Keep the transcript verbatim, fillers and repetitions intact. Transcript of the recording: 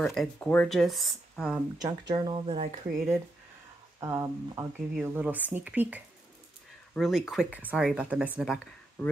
A gorgeous um, junk journal that I created. Um, I'll give you a little sneak peek really quick. Sorry about the mess in the back.